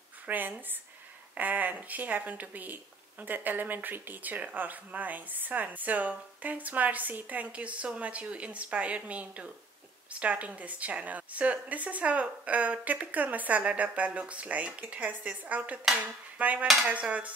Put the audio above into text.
friends, and she happened to be the elementary teacher of my son. So thanks, Marcy, thank you so much. You inspired me into starting this channel. So this is how a typical masala dabba looks like. It has this outer thing. My one has